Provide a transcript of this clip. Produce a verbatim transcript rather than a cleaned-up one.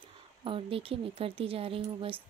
और देखिए मैं करती जा रही हूँ, बस।